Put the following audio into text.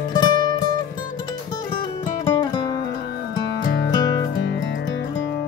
(no speech)